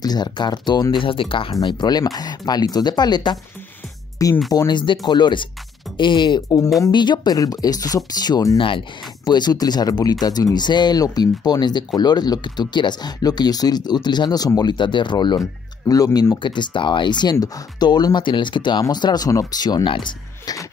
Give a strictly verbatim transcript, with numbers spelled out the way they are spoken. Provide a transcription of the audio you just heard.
Utilizar cartón de esas de caja, no hay problema. Palitos de paleta, pimpones de colores, eh, un bombillo, pero esto es opcional. Puedes utilizar bolitas de unicel o pimpones de colores, lo que tú quieras. Lo que yo estoy utilizando son bolitas de rolón, lo mismo que te estaba diciendo. Todos los materiales que te voy a mostrar son opcionales.